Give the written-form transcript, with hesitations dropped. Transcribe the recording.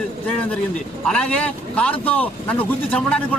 చేయడం జరిగింది. అలాగే కారుతో నన్ను గుద్ది చంపడానికి కూడా.